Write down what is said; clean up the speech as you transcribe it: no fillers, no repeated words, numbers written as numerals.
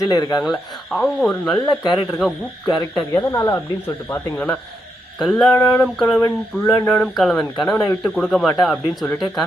இருக்காங்கல்ல, அவங்க ஒரு நல்ல கேரக்டருங்க, குட் கேரக்டர். எதனால் அப்படின்னு சொல்லிட்டு பார்த்தீங்கன்னா, கல்லானாலும் கணவன் புல்லானாலும் கணவன், கணவனை விட்டு கொடுக்க மாட்டேன் அப்படின்னு சொல்லிட்டு.